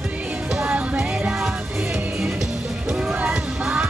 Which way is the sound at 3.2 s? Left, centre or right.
Right.